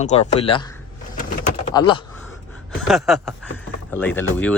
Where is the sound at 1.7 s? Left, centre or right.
Centre.